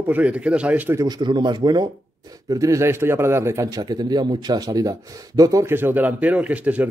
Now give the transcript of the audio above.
Pues oye, te quedas a esto y te buscas uno más bueno, pero tienes a esto ya para darle cancha, que tendría mucha salida. Dotor, que es el delantero, que este es el